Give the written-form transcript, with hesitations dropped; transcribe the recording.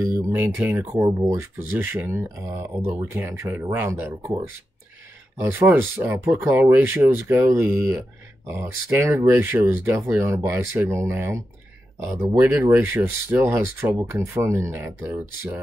Maintain a core bullish position, although we can trade around that, of course. As far as put call ratios go, the standard ratio is definitely on a buy signal now. The weighted ratio still has trouble confirming that, though. It's